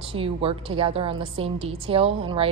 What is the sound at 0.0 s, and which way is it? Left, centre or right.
A woman's voice, centre.